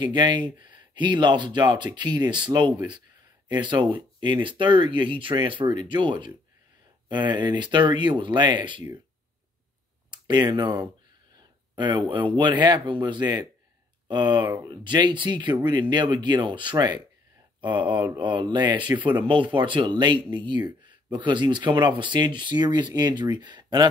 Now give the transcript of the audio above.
Game, he lost a job to Kedon Slovis. And so in his third year, he transferred to Georgia. And his third year was last year. And what happened was that JT could really never get on track last year for the most part till late in the year because he was coming off a serious injury. And I